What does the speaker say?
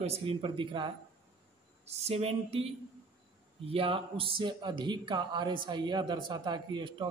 Screen पर दिख रहा है। 70 या उससे अधिक का RSI यह दर्शाता है कि स्टॉक।